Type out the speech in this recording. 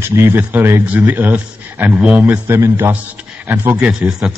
Leaveth her eggs in the earth, and warmeth them in dust, and forgetteth that